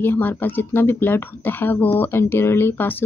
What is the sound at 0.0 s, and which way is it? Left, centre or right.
Speech, left.